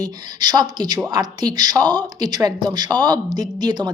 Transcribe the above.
সব কিছু, আর্থিক সব কিছু, একদম সব দিক দিয়ে তোমাদের।